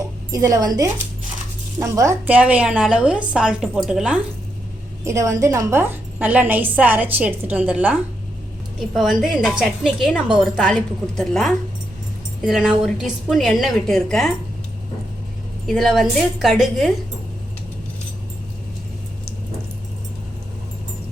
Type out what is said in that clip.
இதில் வந்து நம்ம தேவையான அளவு சால்ட்டு போட்டுக்கலாம். இதை வந்து நம்ம நல்லா நைஸாக அரைச்சி எடுத்துகிட்டு வந்துடலாம். இப்போ வந்து இந்த சட்னிக்கு நம்ம ஒரு தாளிப்பு கொடுத்துடலாம். இதில் நான் ஒரு டீஸ்பூன் எண்ணெய் விட்டு இருக்கேன். இதில் வந்து கடுகு,